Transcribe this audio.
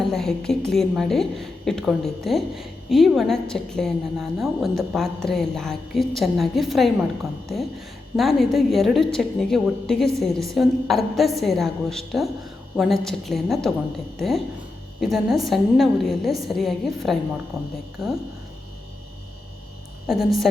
ಎಲ್ಲ ಹೆಕ್ಕಿ ಕ್ಲೀನ್ ಮಾಡಿ ಇಟ್ಕೊಂಡಿದ್ದೆ. ಈ ಒಣ ಚಟ್ಲೆಯನ್ನು ನಾನು ಒಂದು ಪಾತ್ರೆಯಲ್ಲಿ ಹಾಕಿ ಚೆನ್ನಾಗಿ ಫ್ರೈ ಮಾಡ್ಕೊತೆ. ನಾನಿದು ಎರಡು ಚಟ್ನಿಗೆ ಒಟ್ಟಿಗೆ ಸೇರಿಸಿ ಒಂದು ಅರ್ಧ ಸೇರಾಗುವಷ್ಟು ಒಣ ಚಟ್ಲೆಯನ್ನು ತೊಗೊಂಡಿದ್ದೆ. ಇದನ್ನು ಸಣ್ಣ ಉರಿಯಲ್ಲೇ ಸರಿಯಾಗಿ ಫ್ರೈ ಮಾಡ್ಕೊಬೇಕು. ಅದನ್ನು.